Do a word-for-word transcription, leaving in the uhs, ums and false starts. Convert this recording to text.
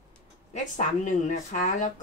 เลขสามหนึ่งนะคะแล้ว